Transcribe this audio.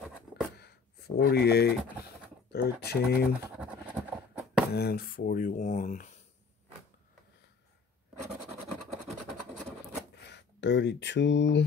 48, 13, and 41. 32.